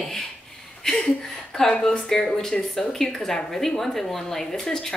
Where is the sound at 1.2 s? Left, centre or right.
Centre.